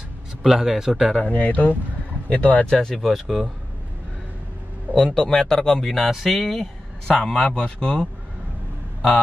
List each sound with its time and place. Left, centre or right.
0.4 s speech: centre
1.2 s speech: left
2.6 s speech: centre
3.0 s speech: centre
4.9 s speech: centre